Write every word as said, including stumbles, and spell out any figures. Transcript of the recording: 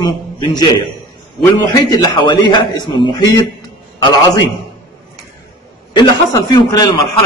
بنجايا، والمحيط اللي حواليها اسمه المحيط العظيم. اللي حصل فيهم خلال المرحلة.